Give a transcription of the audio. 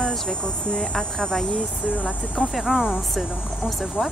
Je vais continuer à travailler sur la petite conférence. Donc, on se voit.